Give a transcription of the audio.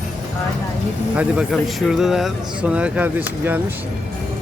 Aynen. Hadi bakalım, şurada da Soner kardeşim gelmiş.